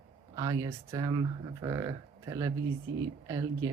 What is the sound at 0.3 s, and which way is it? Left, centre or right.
Speech, centre.